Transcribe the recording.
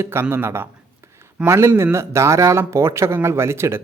കന്ന് നടാം. മണ്ണിൽ നിന്ന് ധാരാളം പോഷകങ്ങൾ വലിച്ചെടുത്ത്.